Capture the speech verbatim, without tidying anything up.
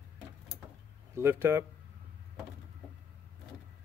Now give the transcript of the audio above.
Lift up.